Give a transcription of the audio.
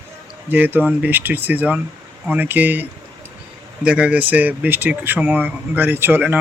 যেহেতু বৃষ্টির সিজন, অনেকেই দেখা গেছে বৃষ্টির সময় গাড়ি চলে না।